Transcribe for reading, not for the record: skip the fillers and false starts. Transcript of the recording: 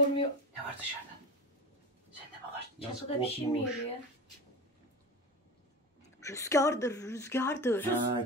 Ne var dışarıda? Sen de mi kaçtın? Çatıda bir şey mi yürüyor? Rüzgardır, rüzgardır. Ha.